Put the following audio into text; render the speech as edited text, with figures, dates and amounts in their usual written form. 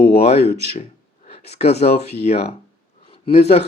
Буваючи, сказав я, не.